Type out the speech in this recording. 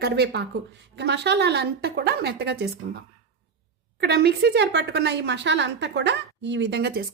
కరివేపాకు. మసాలాలంతా కూడా మెత్తగా చేసుకుందాం. ఇక్కడ మిక్సీ జార్ పట్టుకున్న ఈ మసాలా అంతా కూడా ఈ విధంగా చేసుకుందాం.